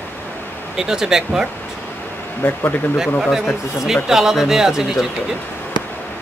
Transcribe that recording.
এটা হচ্ছে back part. Back পার্টে কিন্তু কোনো কাজ থাকতেছে না, স্লিভটা আলাদা দেয়া আছে নিচের দিকে।